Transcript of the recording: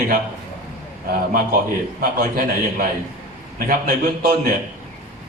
ครับ มาก่อเหตุมากน้อยแค่ไหนอย่างไร นะครับ ในเบื้องต้นเนี่ย